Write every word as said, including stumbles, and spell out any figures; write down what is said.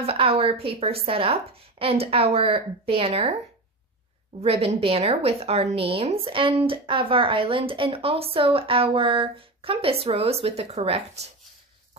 Our paper set up and our banner, ribbon banner with our names and of our island, and also our compass rose with the correct